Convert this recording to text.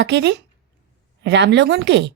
কাকে রে? রামলগনকে?